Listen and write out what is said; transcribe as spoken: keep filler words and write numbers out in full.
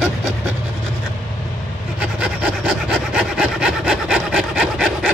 (no speech)